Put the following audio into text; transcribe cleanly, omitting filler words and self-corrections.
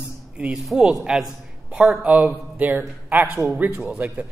These fools as part of their actual rituals. Like